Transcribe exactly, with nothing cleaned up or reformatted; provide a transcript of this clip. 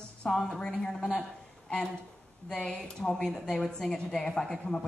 Song that we're gonna hear in a minute, and they told me that they would sing it today if I could come up with.